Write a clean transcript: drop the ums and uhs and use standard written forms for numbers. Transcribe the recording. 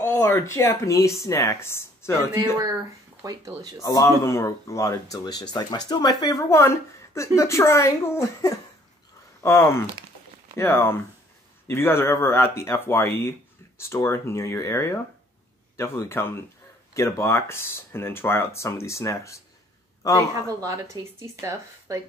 All our Japanese snacks. So and they were quite delicious. A lot of them were a lot of delicious. Like, still my favorite one, the triangle. Yeah. If you guys are ever at the FYE store near your area, definitely come get a box and then try out some of these snacks. They have a lot of tasty stuff. Like